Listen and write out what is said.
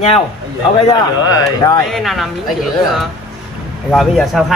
Nhau. Ok chưa? Rồi. Nào làm miếng giữa rồi. Rồi bây giờ sao?